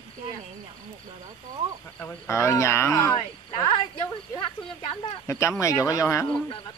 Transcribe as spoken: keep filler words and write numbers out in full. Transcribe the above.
Cha mẹ nhận một đời bảo tố. Ờ nhận. Rồi, đó, vô chữ H xuống dấu chấm đó. Nó chấm ngay vô cái dấu hát. Một đời bảo.